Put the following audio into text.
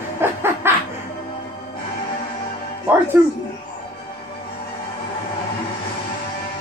R2.